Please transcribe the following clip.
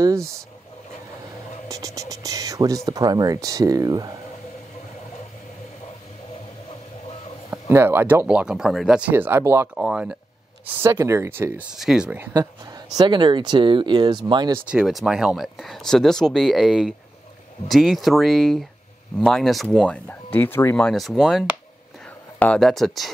What is the primary 2? No, I don't block on primary. That's his. I block on secondary 2s. Excuse me. Secondary 2 is -2. It's my helmet. So this will be a D3 -1. D3 -1. That's a 2.